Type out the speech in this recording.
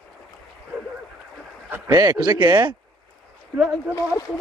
Cos'è che è? Grande Marco.